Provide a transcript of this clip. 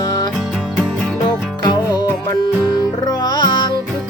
นกเขามันร้องทุก